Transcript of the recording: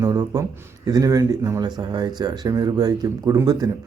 അതോടൊപ്പം ഇതിനുവേണ്ടി നമ്മളെ സഹായിച്ച ഷമീർ ഭായിക്കും കുടുംബത്തിനും.